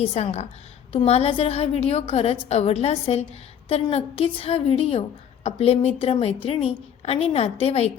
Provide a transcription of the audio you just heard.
सांगा. तुम्हाला जर हा व्हिडिओ खरंच आवडला असेल तर नक्कीच हा व्हिडिओ आपले मित्रमैत्रिणी आणि नातेवाईक.